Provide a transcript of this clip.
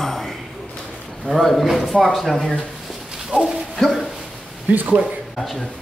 All right, we got the fox down here. Oh, come here. He's quick. Gotcha.